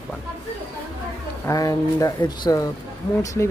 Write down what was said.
One. And it's mostly.